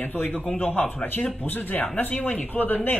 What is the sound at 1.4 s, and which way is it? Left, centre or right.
Speech, left.